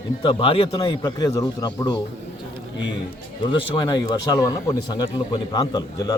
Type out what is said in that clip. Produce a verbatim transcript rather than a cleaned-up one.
ఇంత భారీ ఎత్తున ఈ ప్రక్రియ జరుగుతున్నప్పుడు ఈ దురదృష్టమైన ఈ వర్షాల వలన కొన్ని సంఘటనలు కొన్ని ప్రాంతాలు జిల్లా.